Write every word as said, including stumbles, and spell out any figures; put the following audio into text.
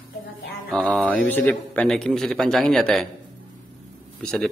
Dipakai anak Oh, ini bisa kecil. dipendekin, bisa dipanjangin ya teh. Bisa di.